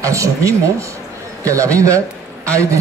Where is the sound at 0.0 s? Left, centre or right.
Right.